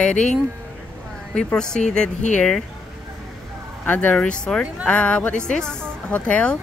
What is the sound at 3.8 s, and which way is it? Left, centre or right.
Speech, left.